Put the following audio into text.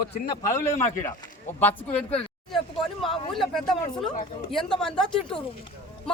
చిన్న పదవి లేదు మాకు ఇక్కడ. ఓ బస్సుకు వెనుక చెప్పుకొని మా ఊళ్ళో పెద్ద మనుషులు ఎంతమందో తింటురు.